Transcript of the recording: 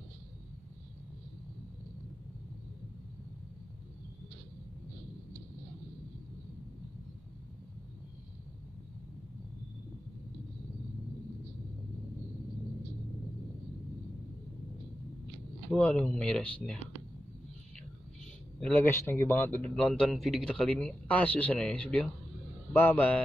Waduh, mirisnya. Udah guys, thank you banget udah nonton video kita kali ini. See you next video. Bye bye.